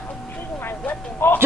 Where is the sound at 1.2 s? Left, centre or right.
Left.